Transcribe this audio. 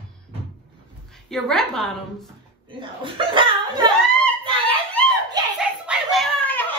Your red bottoms. No. No, no. No, that's okay. Wait.